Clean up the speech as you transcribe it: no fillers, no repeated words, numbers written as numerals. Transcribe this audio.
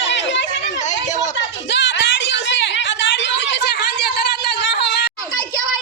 જો આ દાળિયું છે, આ દાળિયું મૂક્યું છે, સાંજે તરત જ વાહો વાહ. કઈ કહેવાય.